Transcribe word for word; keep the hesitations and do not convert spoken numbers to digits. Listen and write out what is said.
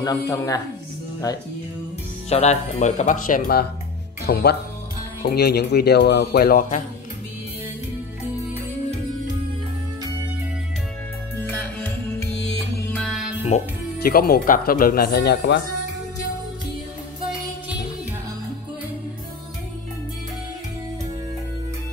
năm trăm ngàn. Đấy. Sau đây mời các bác xem thùng vách cũng như những video quay loa khác. Một, chỉ có một cặp trong đường này thôi nha các bác.